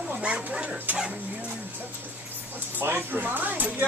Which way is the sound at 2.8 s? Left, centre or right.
Right.